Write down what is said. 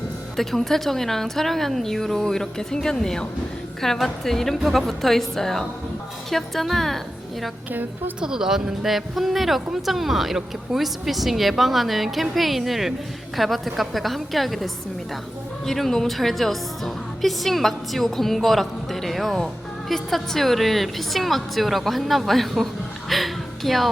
그때 경찰청이랑 촬영한 이후로 이렇게 생겼네요. 갈바트 이름표가 붙어 있어요. 귀엽잖아. 이렇게 포스터도 나왔는데 폰 내려 꼼짝마 이렇게 보이스피싱 예방하는 캠페인을 갈바트 카페가 함께하게 됐습니다. 이름 너무 잘 지었어. 피싱 막지오 검거락대래요. 피스타치오를 피싱 막지오라고 했나봐요. 귀여워.